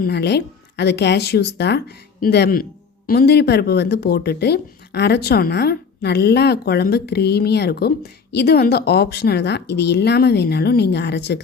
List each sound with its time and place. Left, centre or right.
0.0 s speech: left